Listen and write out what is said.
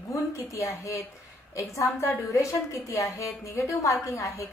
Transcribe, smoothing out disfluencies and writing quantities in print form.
गुण किती आहेत, एक्झामचा ड्युरेशन किती आहेत, निगेटिव्ह मार्किंग आहे.